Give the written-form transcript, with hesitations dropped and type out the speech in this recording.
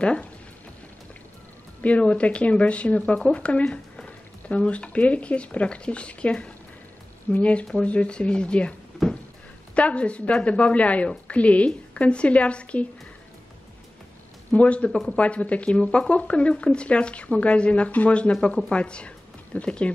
Да? Беру вот такими большими упаковками, потому что перекись практически у меня используется везде. Также сюда добавляю клей канцелярский. Можно покупать вот такими упаковками в канцелярских магазинах, можно покупать вот такими.